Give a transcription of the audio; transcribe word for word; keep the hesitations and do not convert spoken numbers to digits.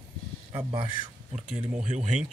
Abaixo, porque ele morreu rente.